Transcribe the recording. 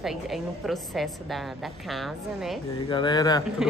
Tá aí no processo da casa, né? E aí, galera, tudo